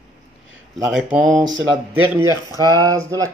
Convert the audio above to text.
La réponse est la dernière phrase de la